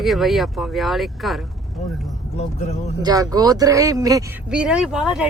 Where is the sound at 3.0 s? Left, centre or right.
Centre.